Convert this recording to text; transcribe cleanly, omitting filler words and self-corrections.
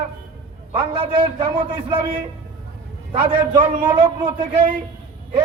বাংলাদেশ জামায়াতে ইসলামী তাদের জন্মলগ্ন থেকেই।